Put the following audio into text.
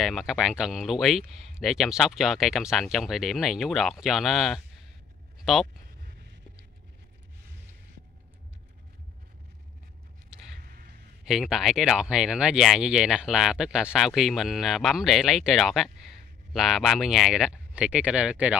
Mà các bạn cần lưu ý để chăm sóc cho cây cam sành trong thời điểm này nhú đọt cho nó tốt. Hiện tại cái đọt này là nó dài như vậy nè, là tức là sau khi mình bấm để lấy cây đọt á là 30 ngày rồi đó, thì cái cây đọt.